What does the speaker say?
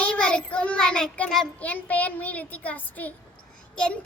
அனைவருக்கும் வணக்கம். என் பெயர் மீலித்திகாஸ்ரீ. என்